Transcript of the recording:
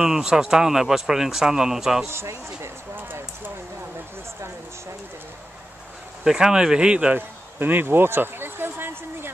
Themselves down there by spreading sand on themselves. They shaded it as well though. It's lying down, they can stand in the shade in it. They can overheat though. They need water. Okay, let's go find something else.